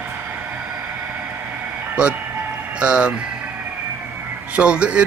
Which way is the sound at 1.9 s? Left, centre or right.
Centre.